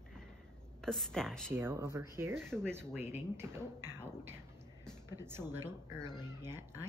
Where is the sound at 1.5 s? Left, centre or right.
Centre.